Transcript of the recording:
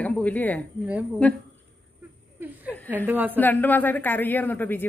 പോയില്ലേ? 2 മാസമായിട്ട് കരയായിരുന്നു കേട്ടോ ബിജി.